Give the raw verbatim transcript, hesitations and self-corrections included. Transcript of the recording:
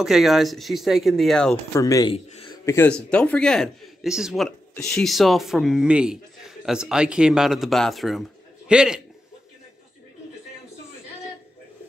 Okay, guys, she's taking the L for me. Because, don't forget, this is what she saw from me as I came out of the bathroom. Hit it!